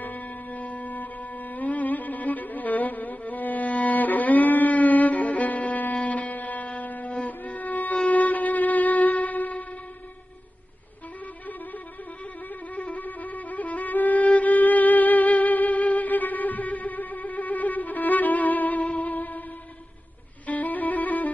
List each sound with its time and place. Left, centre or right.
0.0 s music: left
12.7 s music: left
20.4 s music: left